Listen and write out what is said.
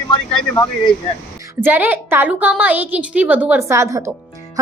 મારી કાયમી માગણી રહી છે. જ્યારે તાલુકામાં 1 ઇંચથી વધુ વરસાદ હતો.